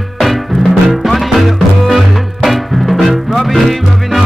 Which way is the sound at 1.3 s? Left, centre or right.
Centre.